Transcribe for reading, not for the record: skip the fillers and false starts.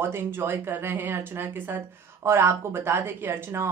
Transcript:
बहुत एंजॉय कर रहे हैं अर्चना के साथ। और आपको बता दें कि अर्चना।